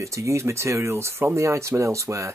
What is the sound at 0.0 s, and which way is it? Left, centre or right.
Speech, right.